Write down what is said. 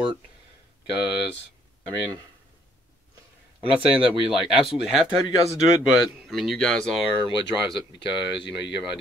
Because, I mean, I'm not saying that we like absolutely have to have you guys to do it, but I mean, you guys are what drives it because, you know, you give ideas.